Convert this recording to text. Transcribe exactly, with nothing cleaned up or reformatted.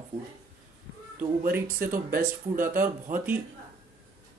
Food. तो उबर Yeats से तो बेस्ट फूड आता है और बहुत ही।